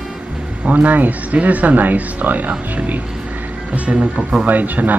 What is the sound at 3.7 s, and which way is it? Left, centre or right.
Speech, right.